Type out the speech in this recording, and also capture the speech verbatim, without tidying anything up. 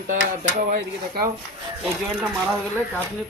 দেখাও ভাই, এদিকে দেখাও। এই জয়েন্টটা মারা হয়ে গেলে আপনি।